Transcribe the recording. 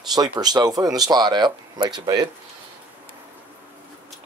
Sleeper sofa and the slide out makes a bed.